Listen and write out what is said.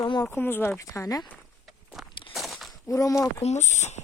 Romorkumuz var bir tane. Bu romorkumuz.